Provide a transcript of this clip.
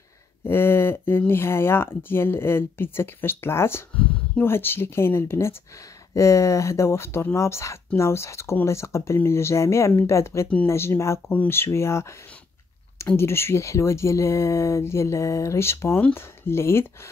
النهاية ديال البيتزا كيفاش طلعت. وهادشي اللي كاين البنات. هذا هو فطورنا، بصحتنا وصحتكم، الله يتقبل من الجميع. من بعد بغيت نعجن معكم شوية، نديرو شوية الحلوة ديال ريشبوند العيد.